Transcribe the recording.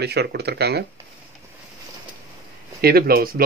Work கொடுத்துருக்காங்க. இது blouse.